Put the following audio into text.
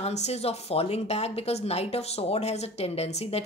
Chances of falling back, because Knight of Sword has a tendency that